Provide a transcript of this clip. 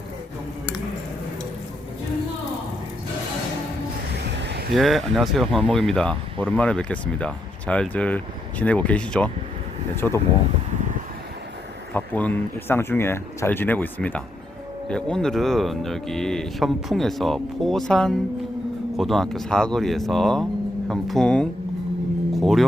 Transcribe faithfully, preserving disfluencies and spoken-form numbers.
예, 안녕하세요. 만목입니다. 오랜만에 뵙겠습니다. 잘들 지내고 계시죠? 예, 저도 뭐 바쁜 일상 중에 잘 지내고 있습니다. 예, 오늘은 여기 현풍에서 포산 고등학교 사거리에서 현풍 고령